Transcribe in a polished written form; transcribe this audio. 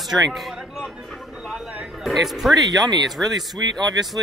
Drink. It's pretty yummy. It's really sweet, obviously.